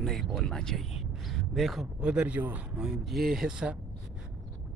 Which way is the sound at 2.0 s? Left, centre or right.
Centre.